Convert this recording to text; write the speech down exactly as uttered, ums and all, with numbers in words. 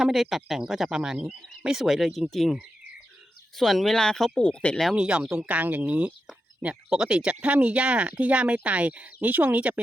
ถ้าไม่ได้ตัดแต่งก็จะประมาณนี้ ไม่สวยเลยจริง ๆ ส่วนเวลาเขาปลูกเสร็จแล้วมีหย่อมตรงกลางอย่างนี้ เนี่ย ปกติจะถ้ามีหญ้าที่หญ้าไม่ตายนี่ช่วงนี้จะเป็น